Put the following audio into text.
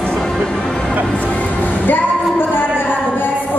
Dan penghargaan The Best.